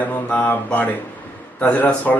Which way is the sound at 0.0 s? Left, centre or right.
Left.